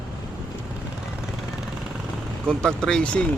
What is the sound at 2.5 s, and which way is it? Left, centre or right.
Speech, centre.